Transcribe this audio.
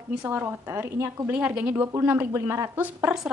Micellar water. Ini aku beli harganya 26.500 per